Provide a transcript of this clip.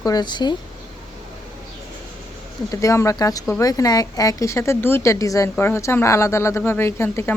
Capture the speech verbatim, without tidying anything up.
করেছি, এটা দিয়েও আমরা কাজ করব। এখানে একই সাথে দুইটা ডিজাইন করা হচ্ছে, আমরা আলাদা আলাদাভাবে এখান থেকে।